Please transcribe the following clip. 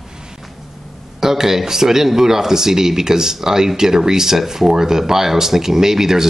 Okay, so I didn't boot off the CD because I did a reset for the BIOS thinking maybe there's a